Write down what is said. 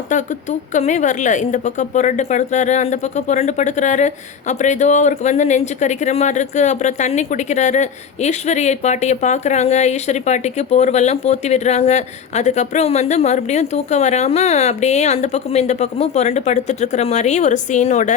தாத்தாக்கு தூக்கமே வரல. இந்த பக்கம் புரண்டு படுக்கிறாரு, அந்த பக்கம் புரண்டு படுக்கிறாரு. அப்புறம் ஏதோ அவருக்கு வந்து நெஞ்சு கரிக்கிற மாதிரி இருக்குது. அப்புறம் தண்ணி குடிக்கிறாரு. ஈஸ்வரியை பாட்டியை பார்க்குறாங்க. ஈஸ்வரி பாட்டிக்கு போர்வெல்லாம் போத்தி விடுறாங்க. அதுக்கப்புறம் வந்து மறுபடியும் தூக்கம் வராமல் அப்படியே அந்த பக்கமும் இந்த பக்கமும் புரண்டு படுத்துட்டு இருக்கிற மாதிரி ஒரு சீனோட.